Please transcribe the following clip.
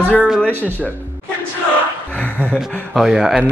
How's your relationship? Oh yeah, and